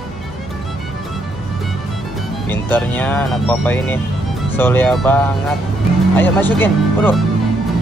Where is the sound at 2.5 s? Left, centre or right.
Centre.